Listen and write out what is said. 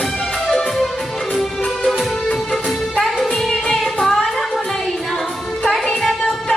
కన్నీళ్ళే పానములైన కఠిన దుఃఖ.